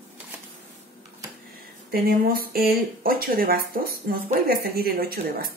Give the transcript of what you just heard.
Tenemos el 8 de bastos, nos vuelve a salir el 8 de bastos.